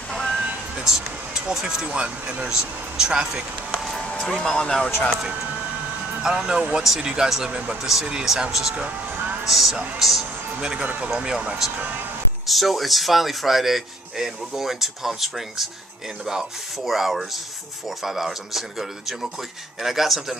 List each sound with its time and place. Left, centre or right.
0.1 s music: centre
0.8 s speech: centre
1.9 s speech: right
4.4 s speech: centre
6.2 s speech: centre
9.1 s music: right
9.4 s speech: centre
10.8 s speech: right
11.1 s speech: centre
11.7 s speech: right
12.4 s speech: centre
16.8 s speech: centre